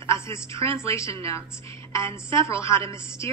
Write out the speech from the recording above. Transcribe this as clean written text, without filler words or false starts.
As his translation notes, and several had a mysterious.